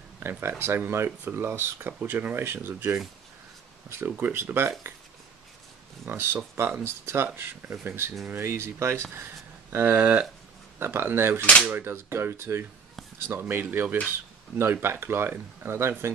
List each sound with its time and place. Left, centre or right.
0.2 s speech: right
6.0 s speech: right